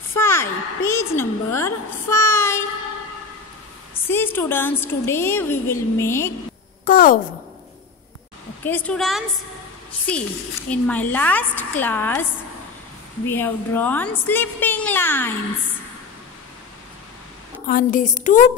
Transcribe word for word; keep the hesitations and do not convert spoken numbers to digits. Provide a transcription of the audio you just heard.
five, page number five. See students, today we will make curve. Okay students, see, in my last class we have drawn sleeping lines. On these two.